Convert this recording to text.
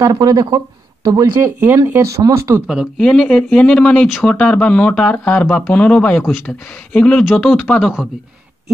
তারপরে দেখো তো বলছে এন এর সমস্ত উৎপাদক, এন এর মানে 6টার বা 9টার আর বা 15 বা 21টার, এগুলোর যত উৎপাদক হবে।